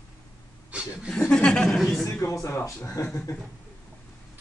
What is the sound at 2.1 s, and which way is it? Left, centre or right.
Speech, left.